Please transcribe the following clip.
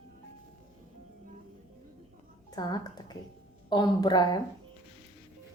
Так, такий омбре.